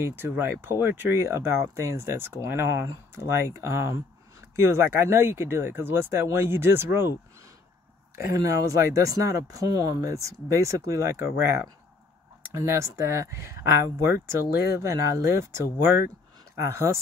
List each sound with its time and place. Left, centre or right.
0.0 s speech: right
8.3 s speech: right